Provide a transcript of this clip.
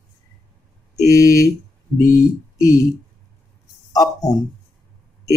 ADE upon.